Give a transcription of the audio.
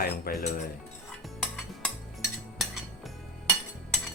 ลงไปเลย